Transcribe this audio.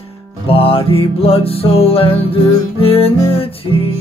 Body, blood, soul, and divinity.